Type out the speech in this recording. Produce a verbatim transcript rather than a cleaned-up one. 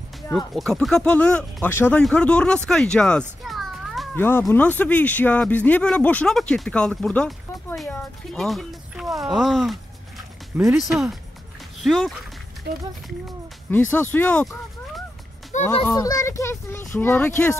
Yok, o kapı kapalı. Aşağıdan yukarı doğru nasıl kayacağız? Ya. Ya bu nasıl bir iş ya? Biz niye böyle boşuna mı kilitli kaldık burada? Baba ya, kirli Ah. kirli su var. Aa, Melisa, su yok. Baba su yok. Nisa, su yok. Baba, Aa, suları kesmişler. Suları kes.